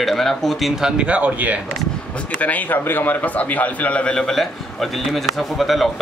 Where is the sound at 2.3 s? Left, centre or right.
Left.